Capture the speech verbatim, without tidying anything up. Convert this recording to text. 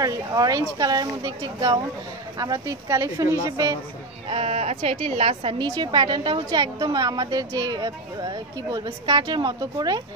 Orange কালারের মধ্যে একটি গাউন। আমরা তো ঈদ কালেকশন হিসেবে, আচ্ছা এটি লাসা, নিচের প্যাটার্নটা হচ্ছে একদম আমাদের যে কি বলবো স্কার্টের মতো করে।